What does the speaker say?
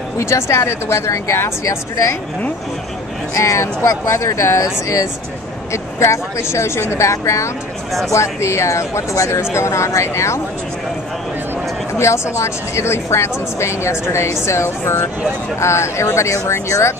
We just added the weather and gas yesterday. And what weather does is it graphically shows you in the background what the weather is going on right now. We also launched in Italy, France, and Spain yesterday. So for everybody over in Europe,